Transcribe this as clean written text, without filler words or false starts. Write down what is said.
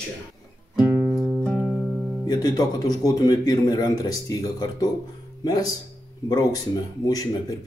Čia. Vietoj to, kad užgautume pirmą ir antrą stygą kartu, mes brauksime, mušime per.